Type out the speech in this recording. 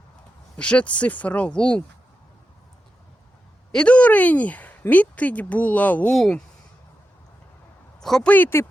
вже цифрову. І дурень мітить булаву. Вхопити.